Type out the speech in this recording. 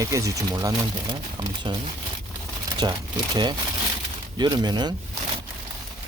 깨질 줄 몰랐는데 아무튼 자, 이렇게 열으면은.